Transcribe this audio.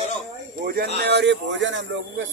भोजन में, और ये भोजन हम लोगों को।